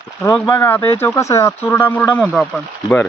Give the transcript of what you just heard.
रोग बघा आता याच्यावर कसं आहे, चुरडा मुरडा म्हणतो आपण.